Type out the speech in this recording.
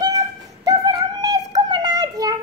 तो फिर हमने इसको बना दिया।